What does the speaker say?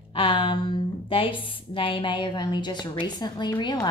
They may have only just recently realized.